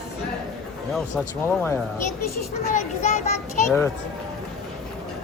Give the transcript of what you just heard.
Ya saçmalama ya. 73 numara güzel bak tek. Evet.